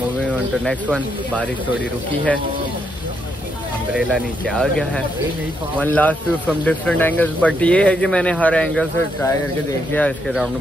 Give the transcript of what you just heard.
Moving on to next one. बारिश थोड़ी रुकी है, अम्ब्रेला नीचे आ गया है। One last view from different angles, but ये है कि मैंने हर एंगल से ट्राई करके देख लिया इसके राउंड।